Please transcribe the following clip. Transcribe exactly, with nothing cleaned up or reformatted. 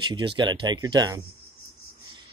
You just gotta take your time.